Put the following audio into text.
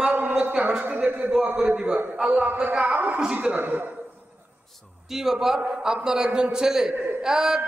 উম্মতকে হাসতে দেখলে দোয়া করে দিবা, আল্লাহ আপনাকে আরো খুশিতে রাখো। কি ব্যাপার, আপনার একজন ছেলে এক